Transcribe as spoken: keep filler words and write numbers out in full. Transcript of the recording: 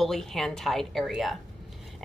Fully hand-tied area.